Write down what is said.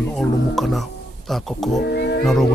Ollut mukana tämä koko.